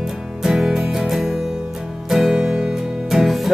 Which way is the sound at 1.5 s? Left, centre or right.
Centre.